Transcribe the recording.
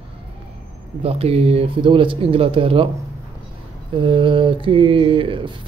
باقي في دولة إنجلترا. كي.